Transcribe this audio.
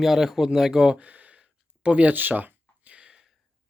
Miarę chłodnego powietrza.